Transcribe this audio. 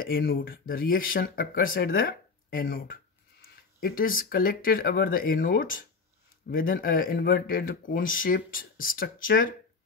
Anode. The reaction occurs at the anode. It is collected over the anode within an inverted cone-shaped structure.